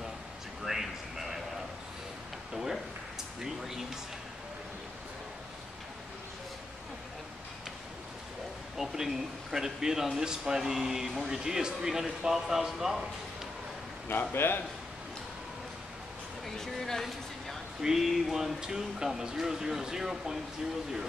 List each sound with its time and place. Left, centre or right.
0.7 s a sound: centre
2.5 s speech: centre
8.7 s speech: centre
14.3 s a man's voice: left
16.4 s speech: centre
17.8 s speech: centre